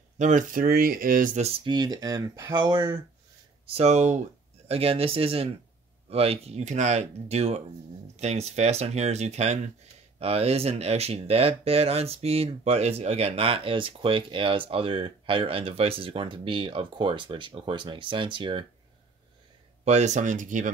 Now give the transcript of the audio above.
Number 3 is the speed and power. So again, this isn't like you cannot do things fast on here as you can. It isn't actually that bad on speed, but it's again not as quick as other higher end devices are going to be, of course, which of course makes sense here. But it's something to keep in